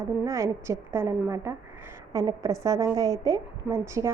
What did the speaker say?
ఉన్నా ఆయనకు చెప్తానన్నమాట. ఆయనకు ప్రసాదంగా అయితే మంచిగా.